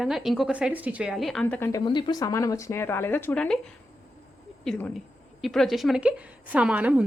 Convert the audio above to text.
ఇంకొక side stitch వేయాలి. అంతకంటే ముందు ఇప్పుడు సమానం వచ్చినాయా రాలేదా చూడండి. ఇదిగోండి, ఇప్పుడు వచ్చేసి మనకి సమానం ఉంది.